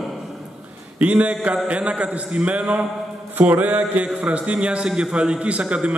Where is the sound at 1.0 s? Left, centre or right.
Right.